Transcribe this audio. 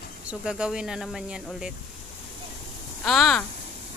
So, gagawin na naman yan ulit. Ah!